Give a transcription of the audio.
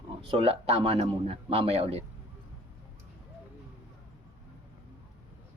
So, tama na muna. Mamaya ulit.